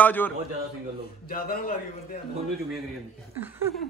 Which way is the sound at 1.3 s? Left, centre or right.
Left.